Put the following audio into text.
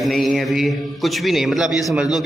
नहीं है अभी, कुछ भी नहीं, मतलब ये समझ लो।